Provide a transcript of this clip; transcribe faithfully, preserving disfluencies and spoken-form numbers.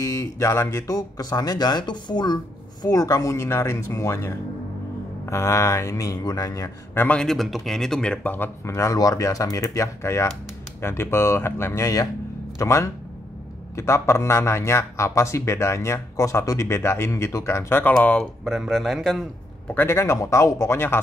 Jalan gitu kesannya jalannya tuh full, full kamu nyinarin semuanya. Nah, ini gunanya. Memang ini bentuknya ini tuh mirip banget, beneran luar biasa mirip ya, kayak yang tipe headlampnya ya. Cuman kita pernah nanya apa sih bedanya, kok satu dibedain gitu kan. Soalnya kalau brand-brand lain kan pokoknya dia kan nggak mau tahu, pokoknya.